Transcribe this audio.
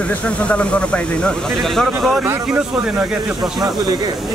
Restaurant सञ्चालन गर्न पाइँदैन, तर प्रहरीले किन सोधेन क्या त्यो प्रश्न?